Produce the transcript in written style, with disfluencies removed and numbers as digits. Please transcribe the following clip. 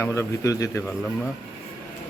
আমরা ভিতরে যেতে পারলাম না।